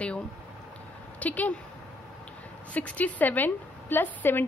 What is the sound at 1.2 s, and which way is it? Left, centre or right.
Speech, centre.